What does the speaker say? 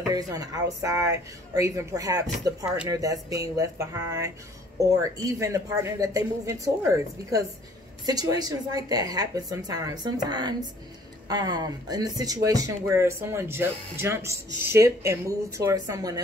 Others on the outside, or even perhaps the partner that's being left behind, or even the partner that they moving towards, because situations like that happen sometimes. Sometimes in the situation where someone jumps ship and moves towards someone